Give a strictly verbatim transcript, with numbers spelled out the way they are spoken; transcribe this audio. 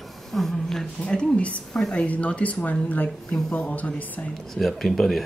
Mm-hmm, I think, I think this part I noticed one like pimple also this side. Yeah, pimple they.